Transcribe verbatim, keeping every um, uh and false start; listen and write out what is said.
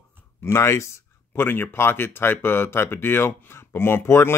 Nice, put in your pocket type of type of deal. But more importantly,